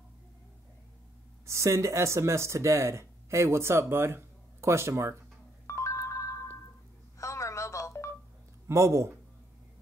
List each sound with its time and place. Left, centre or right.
1.4 s speech: right
5.7 s telephone bell ringing: left
7.2 s telephone: left
8.6 s a man's voice: right